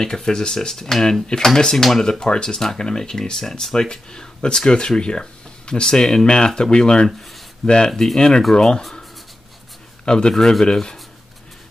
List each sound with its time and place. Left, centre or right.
0.0 s speech: centre
2.0 s speech: centre
7.9 s speech: centre
10.0 s speech: centre